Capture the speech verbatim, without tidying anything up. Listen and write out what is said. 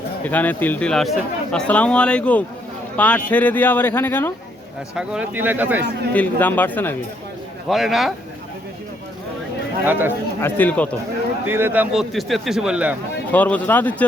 এখানে তিল টিল আসছে। আসসালামু আলাইকুম। পাট ছেড়ে দিয়ে আবার এখানে কেন? সাগরে তিলের কাছে। তিল দাম বাড়ছে নাকি? ঘরে না। আচ্ছা। আজ তিল কত? তিলের দাম বত্রিশ তেত্রিশ বললাম। সর্বোচ্চ তা দিচ্ছে।